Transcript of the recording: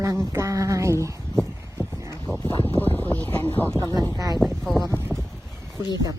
ลังกาย นะพบปะพูดคุยกันออกกำลังกายไปพร้อม คุยกับ